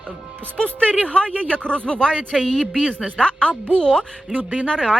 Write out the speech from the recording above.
Спостерігає, як розвивається її бізнес, да? Або людина реально.